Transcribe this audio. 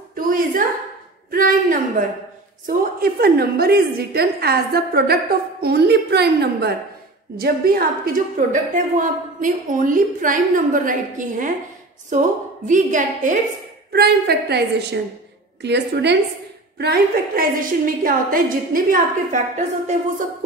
2 is a prime number. So if a number is written as the product of only prime number, जब भी आपके जो product है वो आपने only prime number right किए हैं, so we get its prime factorization. Clear students? Prime factorization में क्या होता है, जितने भी आपके फैक्टर्स होते हैं वो सब।